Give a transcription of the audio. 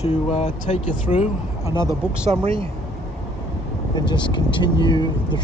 To take you through another book summary and just continue the